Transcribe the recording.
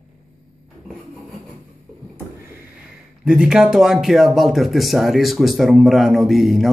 Dedicato anche a Walter Tessaris, questo era un brano di